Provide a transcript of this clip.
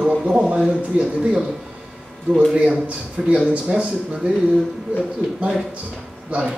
Då har man ju en tredjedel då rent fördelningsmässigt, men det är ju ett utmärkt verk.